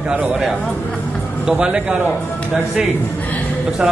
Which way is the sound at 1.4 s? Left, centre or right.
Centre.